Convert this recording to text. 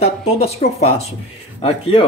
Todas que eu faço. Aqui, ó.